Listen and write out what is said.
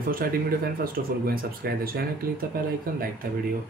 Before starting video friends, first of all go and subscribe the channel, click the bell icon, like the video.